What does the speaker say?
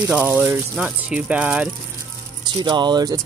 $2, not too bad. $2. It's